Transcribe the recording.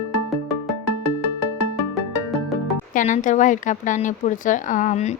त्यानंतर व्हाईट कापडाने पुढचं.